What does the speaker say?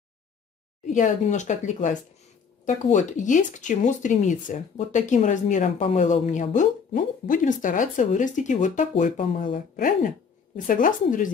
Я немножко отвлеклась. Так вот, есть к чему стремиться. Вот таким размером помело у меня был. Ну, будем стараться вырастить и вот такой помело. Правильно? Вы согласны, друзья?